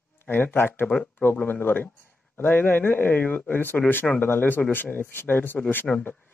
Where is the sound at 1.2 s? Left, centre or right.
Left.